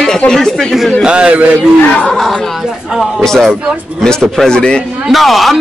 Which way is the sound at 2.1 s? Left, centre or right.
Centre.